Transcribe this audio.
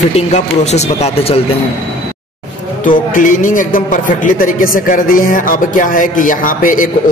Fitting का process बताते चलते हैं। तो क्लीनिंग एकदम परफेक्टली तरीके से कर दी है। अब क्या है कि यहाँ पे एक